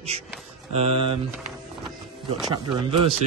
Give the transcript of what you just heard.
We've got chapter and verses.